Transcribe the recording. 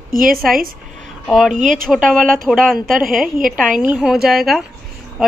ये साइज़ और ये छोटा वाला थोड़ा अंतर है, ये टाइनी हो जाएगा और।